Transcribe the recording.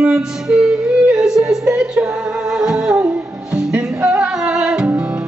The tears as they dry, and I.